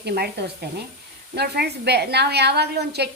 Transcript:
ಮಾಡಿ ತೋರಿಸ್ತೇನೆ ನೋಡಿ ಫ್ರೆಂಡ್ಸ್. ನಾವು ಯಾವಾಗಲೂ ಒಂದು ಚಟ್ನಿ.